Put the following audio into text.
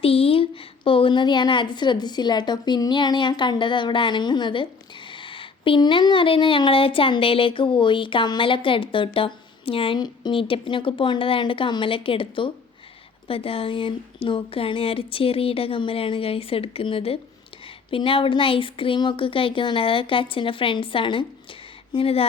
തീ പോകുന്നത് ഞാൻ ആദ്യം ശ്രദ്ധിച്ചില്ല കേട്ടോ. പിന്നെയാണ് ഞാൻ കണ്ടത് അവിടെ അനങ്ങുന്നത്. പിന്നെന്ന് പറയുന്നത് ഞങ്ങൾ ചന്തയിലേക്ക് പോയി കമ്മലൊക്കെ എടുത്തു കേട്ടോ. ഞാൻ മീറ്റപ്പിനൊക്കെ പോകേണ്ടതായതുകൊണ്ട് കമ്മലൊക്കെ എടുത്തു. അപ്പോൾ ഇതാ ഞാൻ നോക്കുകയാണ്, ഞാൻ ഒരു ചെറിയുടെ കമ്മലാണ് ഗൈസ് എടുക്കുന്നത്. പിന്നെ അവിടുന്ന് ഐസ്ക്രീമൊക്കെ കഴിക്കുന്നുണ്ട്. അതൊക്കെ അച്ഛന്റെ ഫ്രണ്ട്സാണ്. അങ്ങനെ ഇതാ.